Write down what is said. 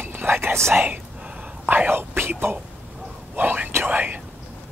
Like I say, I hope people will enjoy.